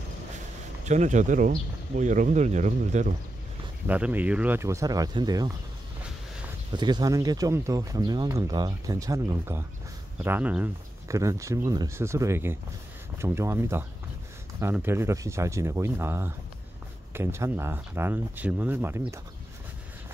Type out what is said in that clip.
저는 저대로, 뭐 여러분들은 여러분들대로 나름의 이유를 가지고 살아갈 텐데요. 어떻게 사는 게 좀 더 현명한 건가, 괜찮은 건가 라는 그런 질문을 스스로에게 종종 합니다. 나는 별일 없이 잘 지내고 있나, 괜찮나 라는 질문을 말입니다.